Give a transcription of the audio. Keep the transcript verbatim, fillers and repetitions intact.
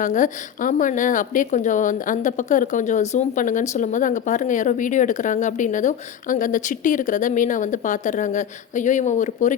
ஆமாண்ணே, அப்படியே கொஞ்சம் அந்த அந்த பக்கம் இருக்க கொஞ்சம் ஜூம் பண்ணுங்கன்னு சொல்லும்போது அங்கே பாருங்கள் யாரோ வீடியோ எடுக்கிறாங்க அப்படின்னதும் அங்கே அந்த சிட்டி இருக்கிறத மீனா வந்து பார்த்துட்றாங்க. ஐயோ, இவன் ஒரு பொறுக்கி.